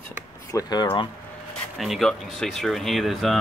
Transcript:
Flick her on, and you can see through in here. There's